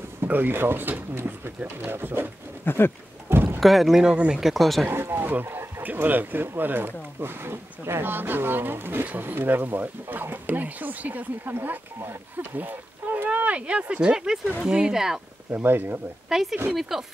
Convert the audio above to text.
Oh, you can't sit. You need to pick it up the outside. Go ahead, lean over me. Get closer. Well, get whatever, get whatever. You never might. Make sure she doesn't come back. All right, yeah, so check this little dude out. They're amazing, aren't they? Basically, we've got